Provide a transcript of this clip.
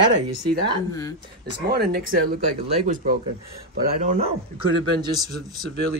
You see that? Mm-hmm. This morning, Nick said it looked like a leg was broken, but I don't know. It could have been just severely.